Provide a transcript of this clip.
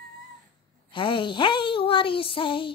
Hey, hey, what do you say?